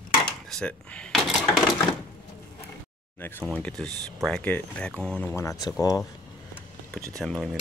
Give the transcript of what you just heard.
That's it. Next, I want to get this bracket back on, the one I took off. Put your 10 millimeter.